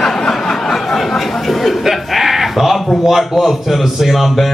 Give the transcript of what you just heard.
I'm from White Bluff, Tennessee, and I'm damn